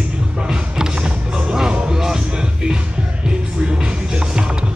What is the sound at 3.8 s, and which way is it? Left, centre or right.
Music, right.